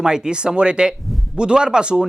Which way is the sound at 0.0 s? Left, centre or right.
Centre.